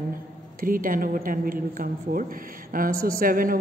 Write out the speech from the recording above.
3 10 over 10 will become 4. So 7 over